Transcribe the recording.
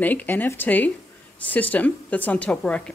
Unique NFT system that's on TopRank.